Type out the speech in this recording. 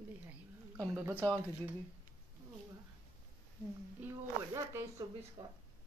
हम बचावा थी दीदी। ये वो हो जाए 23-24 का।